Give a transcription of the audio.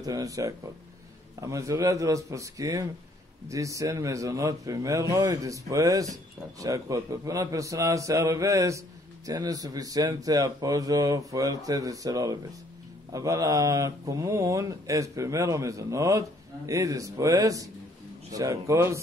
También Shehakol. La mayoría de los poskim dicen mezonot primero y después Shehakol. Porque una persona hace al revés, tiene suficiente apoyo fuerte de hacerlo al revés. Ahora, común es primero mezonot y después Shehakol.